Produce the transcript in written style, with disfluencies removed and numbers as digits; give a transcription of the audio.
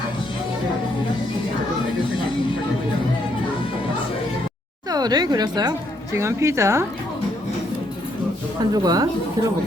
피자를 그렸어요. 지금 피자 한 조각 들어볼게요.